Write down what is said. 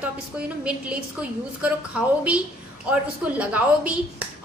तो आप इसको mint leaves को यूज़ करो, खाओ भी और उसको लगाओ भी।